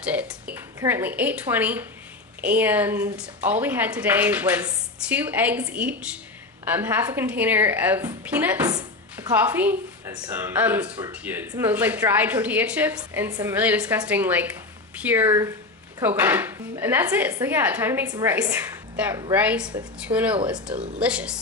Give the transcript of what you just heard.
It. Currently 8:20, and all we had today was 2 eggs each, half a container of peanuts, a coffee, and some of those tortilla, some of those like dry tortilla chips, and some really disgusting like pure cocoa. And that's it. So yeah, time to make some rice. That rice with tuna was delicious.